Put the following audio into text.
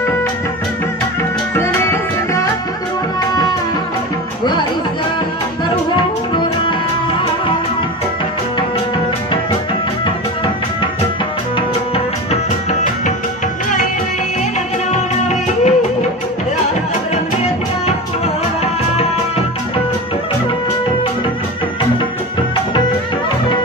Seni sangga keturunan warisan karuhun urang. Lain-lain.